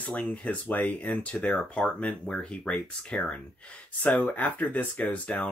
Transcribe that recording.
His way into their apartment where he rapes Karen. So after this goes down,